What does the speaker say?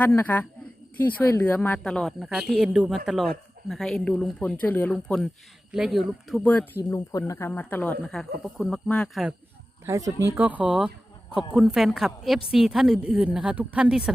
ท่านนะคะ ที่ช่วยเหลือมาตลอดนะคะ ที่เอ็นดูมาตลอดนะคะเอ็นดูลุงพลช่วยเหลือลุงพลและยูทูบเบอร์ทีมลุงพลนะคะ มาตลอดนะคะ ขอบพระคุณมากๆค่ะ ท้ายสุดนี้ก็ขอขอบคุณแฟนคลับ FC ท่านอื่นๆนะคะ ทุกท่านที่ส